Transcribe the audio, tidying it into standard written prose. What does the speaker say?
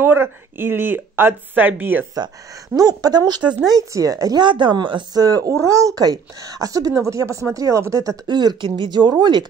Или от собеса. Ну, потому что, знаете, рядом с Уралкой, особенно вот я посмотрела вот этот Иркин видеоролик,